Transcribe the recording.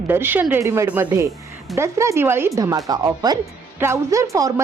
दर्शन readymade मध्ये दसरा दिवाळी धमाका offer, trouser formal.